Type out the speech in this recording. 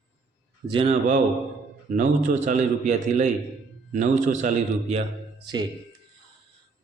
જેના ભાવ 940 રૂપિયાથી લઈ 940 રૂપિયા છે.